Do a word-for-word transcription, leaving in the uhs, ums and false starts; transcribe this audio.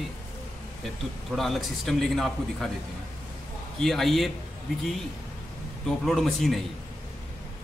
है तो थोड़ा अलग सिस्टम, लेकिन आपको दिखा देते हैं कि ये I F B की top load machine है ये।